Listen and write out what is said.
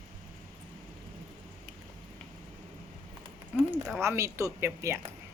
แต่ว่ามีตูดเปียกๆ